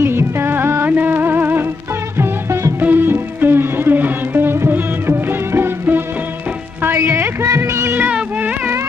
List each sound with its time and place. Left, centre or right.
0.0 s music: right
0.8 s music: right
2.8 s music: right
7.4 s music: right